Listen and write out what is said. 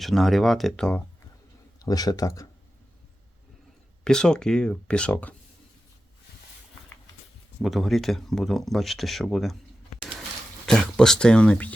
Чи нагрівати, то лише так. Пісок і пісок. Буду гріти, буду бачити, що буде. Так, поставив на.